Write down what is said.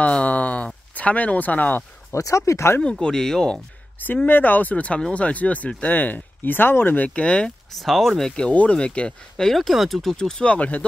참외 농사나 어차피 닮은 꼴이에요. 신메다하우스로 참외 농사를 지었을 때 2, 3월에 몇 개, 4월에 몇 개, 5월에 몇 개, 이렇게만 쭉쭉쭉 수확을 해도.